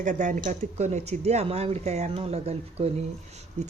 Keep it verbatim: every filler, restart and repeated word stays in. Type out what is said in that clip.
దానికి అతుక్కొని వచ్చిద్ది. ఆ మామిడికాయ అన్నంలో కలుపుకొని. ఈ.